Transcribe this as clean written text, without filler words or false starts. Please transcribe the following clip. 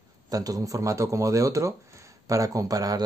tanto de un formato como de otro, para comparar.